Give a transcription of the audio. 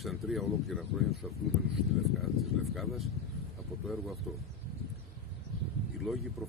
Τρία ολόκληρα χρόνια τους αθλούμενους της Λευκάδας από το έργο αυτό. Οι λόγοι.